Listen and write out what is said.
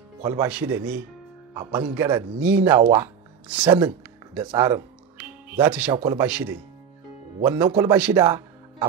Kwalba shida ne a ɓangaren ninawa sanin da tsarin za ta sha kwalba shida ne. Wannan kwalba shida. A.